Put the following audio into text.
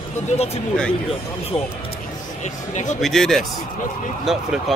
Thank you. I'm sure. We do this not for the.